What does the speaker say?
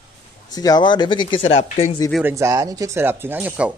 Xin chào các bác đến với kênh Kiên Xe Đạp, kênh review đánh giá những chiếc xe đạp chính hãng nhập khẩu.